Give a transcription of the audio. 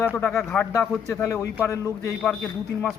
এত টাকা ঘাট ডাক হচ্ছে, তাহলে ওই পারের লোক যে এই পারকে 2-3 মাস।